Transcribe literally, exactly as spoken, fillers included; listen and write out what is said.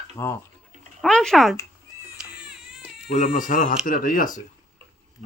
হ্যাঁ। অনেক স্বাদ। বললাম না, স্যারের হাতের এটাই আছে।